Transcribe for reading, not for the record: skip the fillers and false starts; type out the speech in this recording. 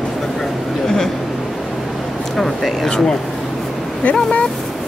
Yeah. I want that, you all. Which one? It don't matter.